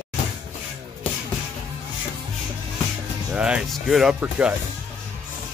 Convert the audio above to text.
Nice, good uppercut.